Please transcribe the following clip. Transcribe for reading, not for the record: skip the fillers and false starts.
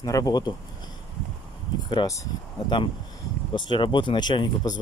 На работу. Как раз. А там после работы начальнику позвонить.